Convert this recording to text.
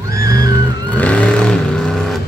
(no speech)